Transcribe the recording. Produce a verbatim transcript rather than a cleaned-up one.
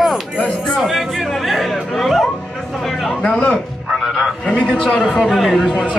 Let's go. Now look, let me get y'all to fuck with me this one time.